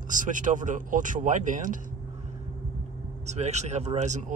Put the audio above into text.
Switched over to ultra wideband. So we actually have Verizon.